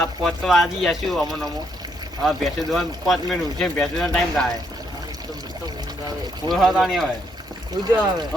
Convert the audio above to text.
પોત તો વાગી ગયા શું અમો નમો. હવે ભેંસો દોવા 5 મિનિટ છે, ભેંસો ટાઈમ થાય. તો ઊંઘ આવે. કોઈ હોતા નહીં હવે. ઉજો આવે.